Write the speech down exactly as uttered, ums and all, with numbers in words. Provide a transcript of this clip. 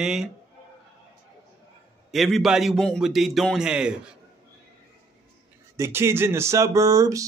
Everybody want what they don't have. The kids in the suburbs.